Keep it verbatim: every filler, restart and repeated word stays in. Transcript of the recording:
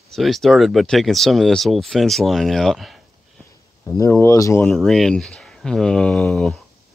So he started by taking some of this old fence line out, and there was one that ran, oh,